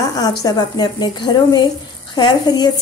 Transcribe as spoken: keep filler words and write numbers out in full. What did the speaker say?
आप सब अपने अपने घरों में खैर खैरियत।